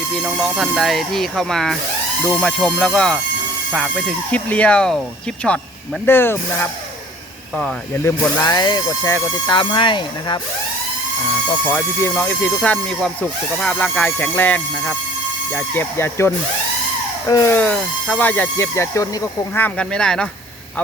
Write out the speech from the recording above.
พี่ๆน้องๆท่านใดที่เข้ามาดูมาชมแล้วก็ฝากไปถึงคลิป reel คลิป short เหมือนเดิมนะครับ ก็อย่าลืมกดไลค์กดแชร์กดติดตามให้นะครับ ก็ขอให้พี่ๆน้องๆ FC ทุกท่านมีความสุขสุขภาพร่างกายแข็งแรงนะครับ อย่าเจ็บอย่าจน ถ้าว่าอย่าเจ็บอย่าจนนี่ก็คงห้ามกันไม่ได้เนาะ